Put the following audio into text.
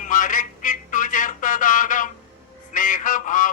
അരക്കിട്ടു ചേർത്തതാകാം സ്നേഹഭാവ.